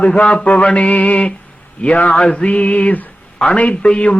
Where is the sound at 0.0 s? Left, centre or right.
Centre.